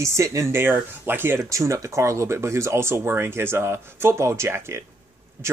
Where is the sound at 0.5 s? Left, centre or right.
Right.